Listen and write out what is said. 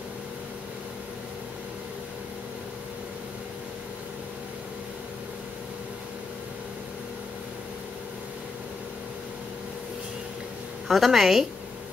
好得未？